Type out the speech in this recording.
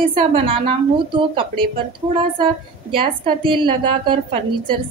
ऐसा बनाना हो तो कपड़े पर थोड़ा सा गैस का तेल लगाकर फर्नीचर।